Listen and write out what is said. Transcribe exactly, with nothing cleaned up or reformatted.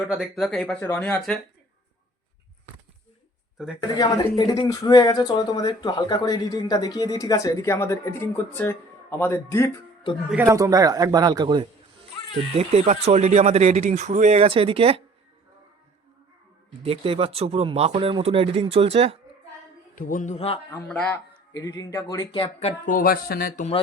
ভিডিওটা দেখতে থাকো। এই পাশে রনি আছে। তো দেখতে দেখি আমাদের এডিটিং শুরু হয়ে গেছে। চলো তোমাদের একটু হালকা করে এডিটিংটা দেখিয়ে দিই, ঠিক আছে? এদিকে আমাদের এডিটিং করছে আমাদের দীপ, তো দেখে নাও তোমরা একবার হালকা করে। তো দেখতেই পাচ্ছ অলরেডি আমাদের এডিটিং শুরু হয়ে গেছে। এদিকে দেখতেই পাচ্ছ পুরো মাখনের মতন এডিটিং চলছে। তো বন্ধুরা, আমরা এডিটিংটা করি ক্যাপকাট প্রো ভার্সনে, তোমরা।